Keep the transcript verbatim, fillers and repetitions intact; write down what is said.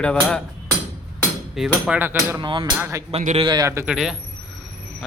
ಅದ. ಇದು ಪಾಡ್ ಹಾಕಿದ್ರ ನಾವು ಮ್ಯಾಗ ಹಾಕಿ ಬಂದಿರಿ ಈಗ ಎರಡು ಕಡೆ.